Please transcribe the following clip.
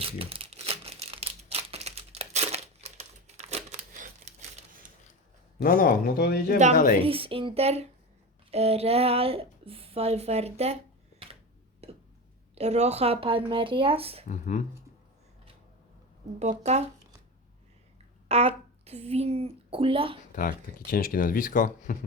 No to jedziemy dalej. Dumfries Inter, Real Valverde, Roja Palmeiras, Boca, Advincula. Tak, takie ciężkie nazwisko.